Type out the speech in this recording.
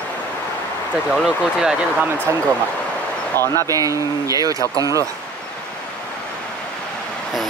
这条路过去了就是他们村口嘛。哦，那边也有一条公路。哎。